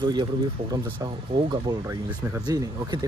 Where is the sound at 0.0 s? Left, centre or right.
Centre.